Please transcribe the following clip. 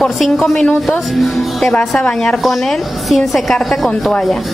Por 5 minutos te vas a bañar con él sin secarte con toalla.